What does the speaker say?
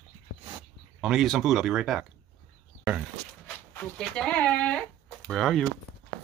I'm gonna get you some food. I'll be right back. Where are you?